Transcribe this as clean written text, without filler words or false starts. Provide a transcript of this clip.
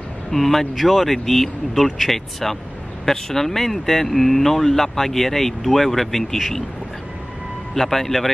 Maggiore di dolcezza. Personalmente non la pagherei 2,25 euro. L'avrei